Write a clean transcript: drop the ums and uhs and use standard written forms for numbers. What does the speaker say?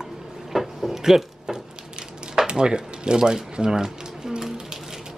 Good. I like it. Take a bite, turn around.